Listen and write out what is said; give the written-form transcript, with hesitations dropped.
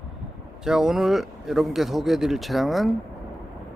제가 오늘 여러분께 소개해 드릴 차량은